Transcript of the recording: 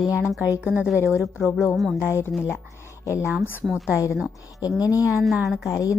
കല്യാണം കഴിക്കുന്നതുവരെ ഒരു പ്രോബ്ലവും ഉണ്ടായിരുന്നില്ല. എല്ലാം സ്മൂത്തായിരുന്നു. എങ്ങനെയെന്നാണ് കരയുന്നത്.